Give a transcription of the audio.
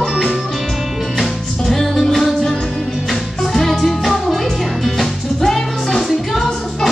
Spending my time, waiting for the weekend to play my songs and concerts.